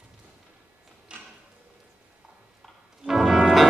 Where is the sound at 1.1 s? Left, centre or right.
Right.